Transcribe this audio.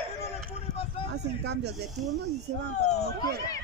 Hacen cambios de turnos y se van cuando no quieren.